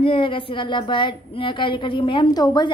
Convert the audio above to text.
ꯁꯤꯒꯠꯂꯕ ꯀꯔꯤ ꯀꯔꯤ ꯃꯌꯥꯝ ꯇꯧꯕ꯫